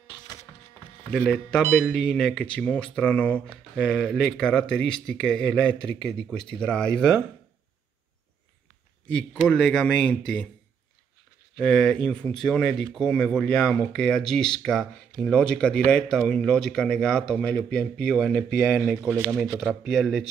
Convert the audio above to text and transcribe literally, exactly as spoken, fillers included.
Delle tabelline che ci mostrano eh, le caratteristiche elettriche di questi drive, i collegamenti eh, in funzione di come vogliamo che agisca in logica diretta o in logica negata, o meglio P N P o N P N, il collegamento tra P L C.